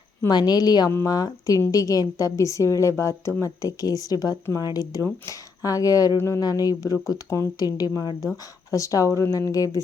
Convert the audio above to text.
ಮನೇಲಿ ಅಮ್ಮ ತಿಂಡಿಗೆ ಅಂತ ಬಿಸಿಬೇಳೆ ಬಾತು ಮತ್ತು ಕೇಸರಿ ಬಾತ್ ಮಾಡಿದರು. ಹಾಗೆ ಅರುಣು ನಾನು ಇಬ್ಬರು ಕುತ್ಕೊಂಡು ತಿಂಡಿ ಮಾಡ್ದು. ಫಸ್ಟ್ ಅವರು ನನಗೆ.